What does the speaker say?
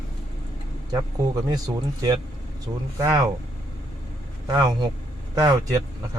จับคู่ก็มี 07 09 96 97 นะครับ